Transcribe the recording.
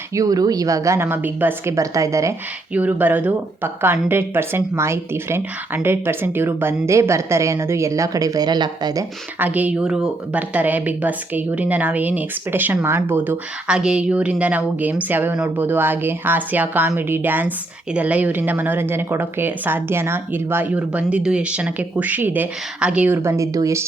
ಇವರು ಇವಾಗ ನಮ್ಮ ಬಿಗ್ ಬಾಸ್ಗೆ ಬರ್ತಾ ಇದ್ದಾರೆ. ಇವರು ಬರೋದು ಪಕ್ಕ 100% ಮಾಹಿತಿ ಫ್ರೆಂಡ್. 100% ಇವರು ಬಂದೇ ಬರ್ತಾರೆ ಅನ್ನೋದು ಎಲ್ಲ ಕಡೆ ವೈರಲ್ ಆಗ್ತಾ ಇದೆ. ಹಾಗೆ ಇವರು ಬರ್ತಾರೆ ಬಿಗ್ ಬಾಸ್ಗೆ, ಇವರಿಂದ ನಾವೇನು ಎಕ್ಸ್ಪೆಕ್ಟೇಷನ್ ಮಾಡ್ಬೋದು, ಹಾಗೆ ಇವರಿಂದ ನಾವು ಗೇಮ್ಸ್ ಯಾವ್ಯಾವ ನೋಡ್ಬೋದು, ಹಾಗೆ ಹಾಸ್ಯ, ಕಾಮಿಡಿ, ಡ್ಯಾನ್ಸ್ ಇದೆಲ್ಲ ಇವರಿಂದ ಮನೋರಂಜನೆ ಕೊಡೋಕ್ಕೆ ಸಾಧ್ಯನಾ ಇಲ್ವಾ, ಇವ್ರು ಬಂದಿದ್ದು ಎಷ್ಟು ಜನಕ್ಕೆ ಖುಷಿ ಇದೆ, ಹಾಗೆ ಇವ್ರು ಬಂದಿದ್ದು ಎಷ್ಟು.